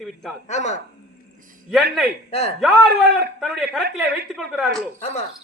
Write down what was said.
விட்டால் ஆமா. என்னை யார் ஒருவர் தன்னுடைய கரத்திலே வைத்துக் கொள்கிறார்களோ ஆமா.